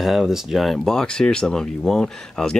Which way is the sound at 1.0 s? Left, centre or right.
Centre.